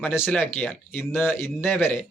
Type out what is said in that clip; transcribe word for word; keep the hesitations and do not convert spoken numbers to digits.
മനസ്സിലാക്കിയാൽ ഇന്ന് ഇന്നേ വരെ.